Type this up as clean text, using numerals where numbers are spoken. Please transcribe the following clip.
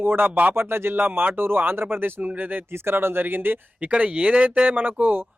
కూడా బాపట్ల జిల్లా మాటూరు ఆంధ్రప్రదేశ్ నుండి అయితే తీసుకురావడం జరిగింది. ఇక్కడ ఏదైతే మనకు